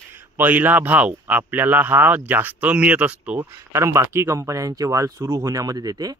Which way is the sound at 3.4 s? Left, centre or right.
Right.